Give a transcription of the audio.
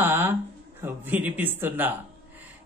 వినిపిస్తున్నా.